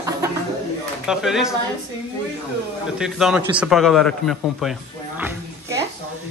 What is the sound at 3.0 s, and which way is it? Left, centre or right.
A man's voice, centre.